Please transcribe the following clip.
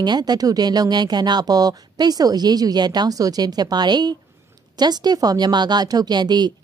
ငံသတ္တုတွင်းလုပ်ငန်းကဏ္ဍအပေါ်ပိတ်ဆို့အရေးယူရန်တောင်းဆိုခြင်းဖြစ်ပါတယ်။ Justice for Myanmar ကထုတ်ပြန်သည့်